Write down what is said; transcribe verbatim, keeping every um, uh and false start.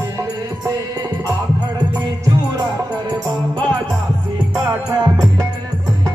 से। आखड़ली चूरा कर बाबा जासी काठ मेरे से।